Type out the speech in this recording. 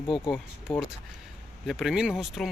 Боку порт для перемінного струму.